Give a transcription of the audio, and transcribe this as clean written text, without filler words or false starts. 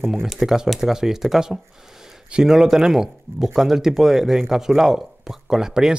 Como en este caso, este caso y este caso. Si no lo tenemos, buscando el tipo de encapsulado, pues con la experiencia.